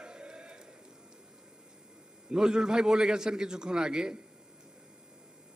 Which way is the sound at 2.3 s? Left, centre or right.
Right.